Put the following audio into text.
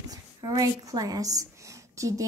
Hooray class. Today.